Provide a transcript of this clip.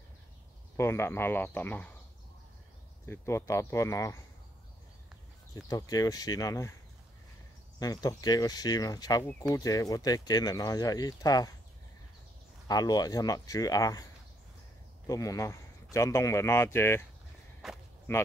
Puag nram no los tom no, ces tuaj tod tuaj no, ces taug kev ua si no na. Neeg taug kev ua si mas tshav kub kub ces ua tej kev ntawm no yog ib thaj av luam yog nom tswv av tuaj mus no. Cov ntoo ntawm no ces nom